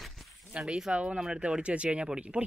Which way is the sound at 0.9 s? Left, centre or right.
Centre.